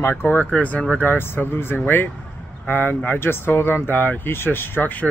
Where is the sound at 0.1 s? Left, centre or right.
Left.